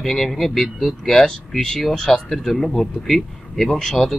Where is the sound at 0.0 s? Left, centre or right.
Centre.